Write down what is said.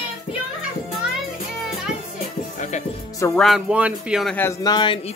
Fiona has 9 and I have 6. Okay, so round 1, Fiona has 9.